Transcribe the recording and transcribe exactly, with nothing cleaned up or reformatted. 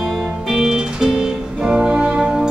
(no speech)